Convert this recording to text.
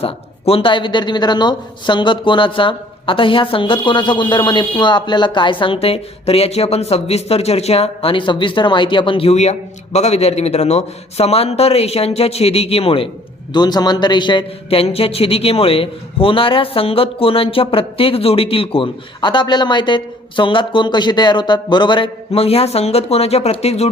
कोणता आहे विद्यार्थी मित्रांनो? संगत कोणाचा. आता ह्या संगत कोणाचा गुणधर्म नेमकं आपल्याला काय सांगते, तर याची आपण सविस्तर चर्चा आणि सविस्तर माहिती आपण घेऊया. बघा विद्यार्थी मित्रांनो, समांतर रेषांच्या छेदिकेमुळे, दोन समांतर रेषा आहेत, त्यांच्या छेदिकेमुळे होणाऱ्या संगत कोणांच्या प्रत्येक जोडीतील कोन. आता आपल्याला माहित आहे संगत कोन कसे तयार होतात, बरोबर आहे. मग ह्या संगत कोणाच्या प्रत्येक जोडी.